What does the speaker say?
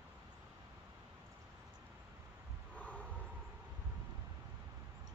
(no speech)